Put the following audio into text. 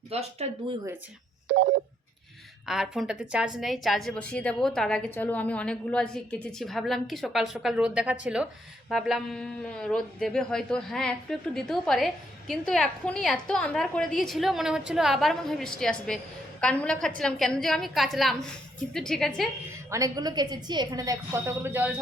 10টা 2 হয়েছে। আর ফোনটাতে চার্জ নেই, চার্জে বসিয়ে দেবো। তার আগে চলো, আমি অনেকগুলো আজকে কেচেছি। ভাবলাম কি সকাল সকাল রোদ দেখাচ্ছিল, ভাবলাম রোদ দেবে হয়তো, হ্যাঁ একটু একটু দিতেও পারে, কিন্তু এখনই এত আন্ধার করে দিয়েছিল, মনে হচ্ছিলো আবার মনে হয় বৃষ্টি আসবে। কানমুলা খাচ্ছিলাম, কেন যে আমি কাচলাম, কিন্তু ঠিক আছে অনেকগুলো কেচেছি। এখানে দেখো কতগুলো জল।